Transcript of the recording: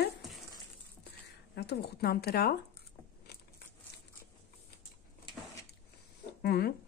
Já to ochutnám teda.